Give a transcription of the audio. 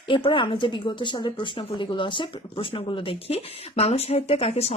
এরপরে আমরা যে বিগত সালের প্রশ্নাবলীগুলো আছে প্রশ্নগুলো দেখি। বাংলা সাহিত্যে কাকে